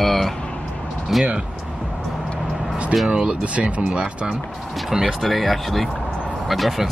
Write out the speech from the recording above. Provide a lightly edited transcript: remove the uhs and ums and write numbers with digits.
Yeah. Steering wheel looked the same from last time, from yesterday actually. My girlfriend